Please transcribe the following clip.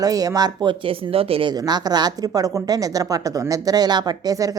ఏ మార్పు వచ్చేసిందో తెలియదు. నాకు రాత్రి పడుకుంటే నిద్ర పట్టదు. నిద్ర ఇలా పట్టేసరికి.